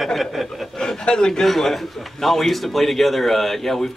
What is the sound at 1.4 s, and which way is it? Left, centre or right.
A man's voice, centre.